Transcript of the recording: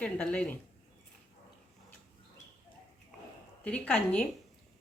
ഉണ്ടല്ലോ. ഇനി ഇത്തിരി കഞ്ഞി.